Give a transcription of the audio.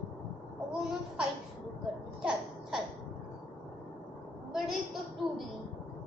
और वो उन्होंने फाइट शुरू कर दी। चल चल, ब्रिक तो टूट गई।